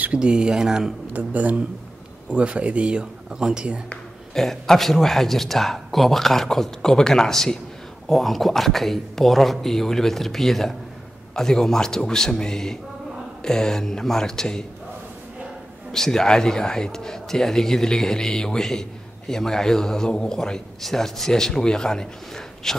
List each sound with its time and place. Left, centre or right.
0.2 s speech: centre
1.1 s speech: right
4.3 s speech: centre
15.9 s speech: centre